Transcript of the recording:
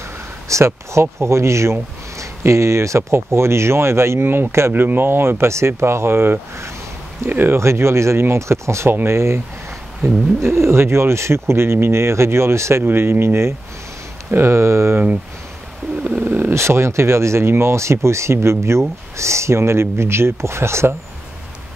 Sa propre religion. Et sa propre religion, elle va immanquablement passer par réduire les aliments très transformés, réduire le sucre ou l'éliminer, réduire le sel ou l'éliminer, s'orienter vers des aliments si possible bio, si on a les budgets pour faire ça.